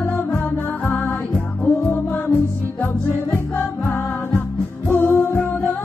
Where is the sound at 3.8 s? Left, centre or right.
Left.